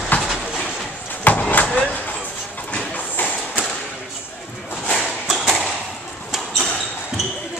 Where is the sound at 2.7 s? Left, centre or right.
Left.